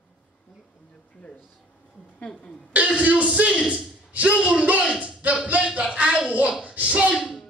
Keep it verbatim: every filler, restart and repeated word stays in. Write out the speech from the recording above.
In the place. If you see it, you will know it. The place that I will what? Show you.